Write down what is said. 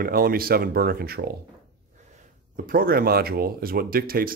an LME7 burner control. The program module is what dictates